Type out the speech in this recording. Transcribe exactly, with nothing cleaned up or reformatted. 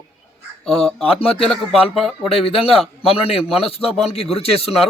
ఆ, ఆత్మహత్యలకు పాల్పడే విధంగా మమ్మల్ని మనస్తాపానికి గురి చేస్తున్నారు.